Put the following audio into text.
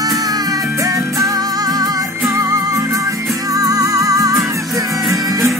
Che dormono gli angeli.